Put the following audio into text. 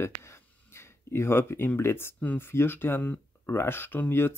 Ich habe im letzten 4-Stern-Rush-Turnier